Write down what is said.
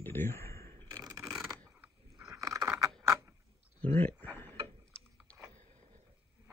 To do. All right.